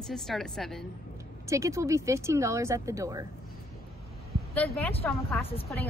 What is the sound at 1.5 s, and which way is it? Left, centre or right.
Speech, centre.